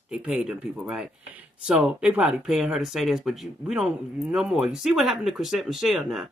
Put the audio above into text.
They paid them people, right? So they probably paying her to say this, but we don't no more. You see what happened to Chrisette Michele now.